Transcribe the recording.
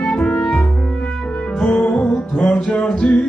Vou jardim.